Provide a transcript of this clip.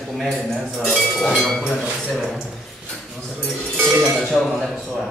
Po meri, ne, za kurenta posebej, ne. No, se pravi, srednja načeloma ne posoja.